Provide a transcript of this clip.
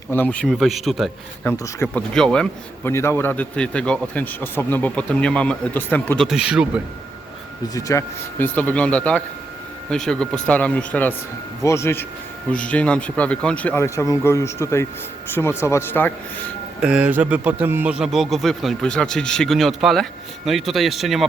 Ona musi mi wejść tutaj. Ja ją troszkę podgiąłem, bo nie dało rady tutaj tego odkręcić osobno, bo potem nie mam dostępu do tej śruby. Widzicie? Więc to wygląda tak. No i się go postaram już teraz włożyć. Już dzień nam się prawie kończy, ale chciałbym go już tutaj przymocować tak, żeby potem można było go wypchnąć, bo już raczej dzisiaj go nie odpalę. No i tutaj jeszcze nie ma.